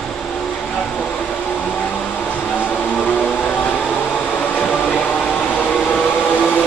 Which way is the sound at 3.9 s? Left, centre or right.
Left.